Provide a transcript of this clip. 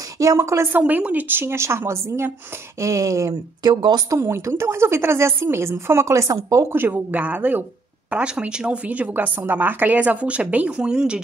E é uma coleção bem bonitinha, charmosinha, que eu gosto muito. Então, resolvi trazer assim mesmo. Foi uma coleção pouco divulgada, eu praticamente não vi divulgação da marca. Aliás, a Vult é bem ruim de